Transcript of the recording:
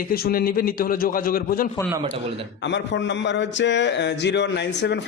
দেখে শুনে নিবে, নিতে হলে যোগাযোগের প্রয়োজন, ফোন নাম্বারটা বলে দেন। আমার ফোন নাম্বার হচ্ছে 097।